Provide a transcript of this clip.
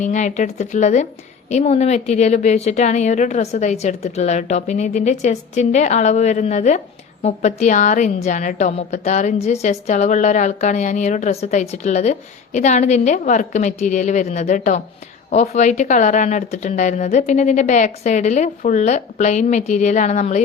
ആയിട്ട് എടുത്തിട്ടുള്ളത്. ഈ മൂന്ന് മെറ്റീരിയൽ ഉപയോഗിച്ചിട്ടാണ് ഈ ഒരു ഡ്രസ്സ് തയ്ച്ചെടുത്തിട്ടുള്ളത് കേട്ടോ. പിന്നെ ഇതിന്റെ ചെസ്റ്റിന്റെ അളവ് വരുന്നത് 36 ഇഞ്ചാണ് കേട്ടോ. 36 ഇഞ്ച് ചെസ്റ്റ് അളവുള്ള ഒരാൾക്കാണ് ഞാൻ ഈ ഒരു ഡ്രസ്സ് തയ്ച്ചിട്ടുള്ളത്. ഇതാണ് ഇതിന്റെ വർക്ക് മെറ്റീരിയൽ വരുന്നത് കേട്ടോ. ഓഫ് വൈറ്റ് കളറാണ് എടുത്തിട്ടുണ്ടായിരുന്നത്. പിന്നെ ഇതിന്റെ ബാക്ക് സൈഡിൽ ഫുള്ള് പ്ലെയിൻ മെറ്റീരിയലാണ് നമ്മൾ.